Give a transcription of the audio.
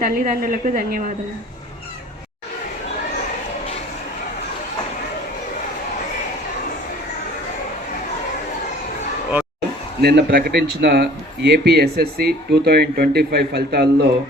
తల్లిదండ్రులకు ధన్యవాదములు. నిన్న ప్రకటించిన APSSC 2025 ఫలితాల్లో.